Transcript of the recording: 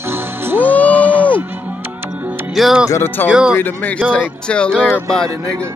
Woo! Yeah. Gutter Talk 3 the mixtape. Tell everybody, nigga.